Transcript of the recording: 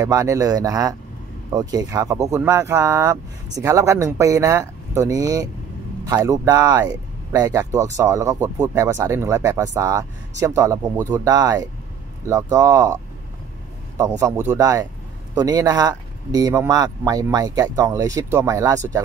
บ้านได้เลยนะฮะ โอเคครับ ขอบพระคุณมากครับ สินค้ารับประกัน1 ปีนะฮะ ตัวนี้ ถ่ายรูปได้ แปลจากตัวอักษรแล้วก็กดพูดแปลภาษาได้ 108 ภาษา เชื่อมต่อลำโพงบลูทูธได้ แล้วก็ ต่อหูฟังบลูทูธได้ ตัวนี้นะฮะ ดีมากๆ ใหม่ๆ แกะกล่องเลยชิปตัวใหม่ล่าสุดจาก